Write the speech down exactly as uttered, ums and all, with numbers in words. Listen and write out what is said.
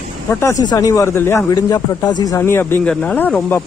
புரட்டாசி சனி வருது இல்லையா, விடிஞ்சா புரட்டாசி சனி அப்படிங்கறதுனால ரொம்ப